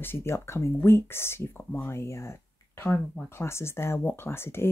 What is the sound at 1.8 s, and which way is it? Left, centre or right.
Speech, left.